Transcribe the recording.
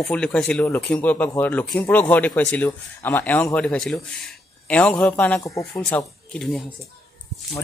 ফুল দেখুৱাইছিলোঁ, লখিমপুৰৰ পৰা ঘৰ, লখিমপুৰৰ ঘৰ দেখুৱাইছিলোঁ, আমাৰ এওঁৰ ঘৰ দেখুৱাইছিলোঁ। এওঁৰ ঘৰৰ পৰা অনা কপৌ ফুল চাওক কি ধুনীয়া হৈছে। মই।